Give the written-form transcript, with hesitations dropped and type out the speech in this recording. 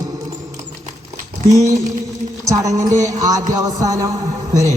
ഈ ചടങ്ങിന്റെ ആദ്യാവസാനം വരെ.